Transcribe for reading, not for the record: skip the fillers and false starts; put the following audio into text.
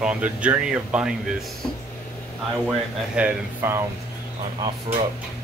On the journey of buying this, I went ahead and found on OfferUp.